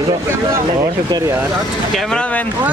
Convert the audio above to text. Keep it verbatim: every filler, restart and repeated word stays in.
और शुक्र यार। कैमरामैन।